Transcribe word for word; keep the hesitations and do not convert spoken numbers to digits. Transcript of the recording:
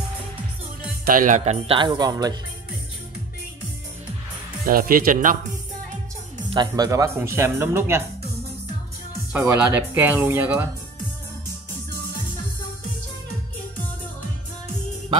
Đây là cạnh trái của con âm ly. Đây là phía trên nóc. Đây, mời các bác cùng xem núm nút nha. Phải gọi là đẹp keng luôn nha các bác.